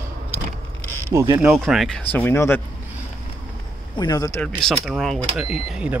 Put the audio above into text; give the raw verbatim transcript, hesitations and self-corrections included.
We'll get no crank. So we know that we know that there'd be something wrong with the E